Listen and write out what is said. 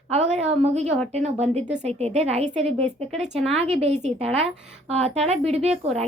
ಆವಾಗ ಮಗುಗೆ ಹೊಟ್ಟೆ ನೋವು ಬಂದಿದ್ದು ಸಹಿತ ಇದೆ. ರಾಗಿ ಸರಿ ಬೇಯಿಸ್ಬೇಕಾದ್ರೆ ಚೆನ್ನಾಗಿ ಬೇಯಿಸಿ, ತಳ ತಳ ಬಿಡಬೇಕು. ರಾಗಿ.